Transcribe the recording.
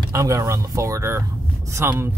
I'm gonna run the forwarder some